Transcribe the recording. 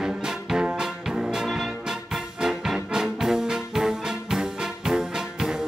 (no speech)